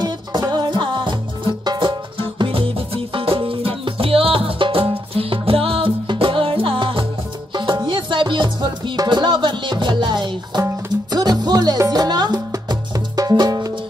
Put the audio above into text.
Your life. We live it if it clean and pure. Love your life. Yes, I beautiful people, love and live your life to the fullest, you know.